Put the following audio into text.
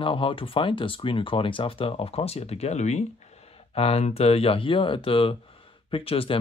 Now how to find the screen recordings after, of course, here at the gallery. And yeah, here at the pictures, there are